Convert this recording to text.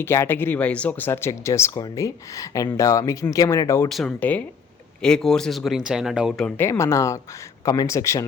Category wise ఒకసారి check చేసుకోండి. And మీకు ఇంకేమైనా డౌట్స్ ఉంటే, ఏ కోర్సెస్ గురించి అయినా డౌట్ ఉంటే మన కమెంట్ సెక్షన్.